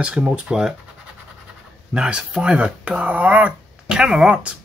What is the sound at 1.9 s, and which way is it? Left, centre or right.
Speech, centre.